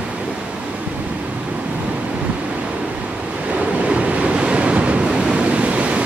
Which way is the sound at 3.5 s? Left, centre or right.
Right.